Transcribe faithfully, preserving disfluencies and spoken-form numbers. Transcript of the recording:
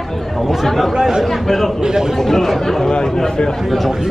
Pardon, c'est bien. Voilà, ils vont faire. Vous êtes gentil.